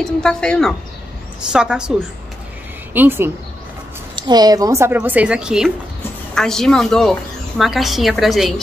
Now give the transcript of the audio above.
Não tá feio, não. Só tá sujo. Enfim, vou mostrar pra vocês aqui. A Gi mandou uma caixinha pra gente.